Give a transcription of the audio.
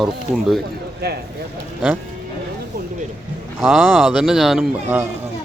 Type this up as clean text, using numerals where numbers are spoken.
ഉറപ്പുണ്ട്. ഏ ആ അതന്നെ ഞാനും.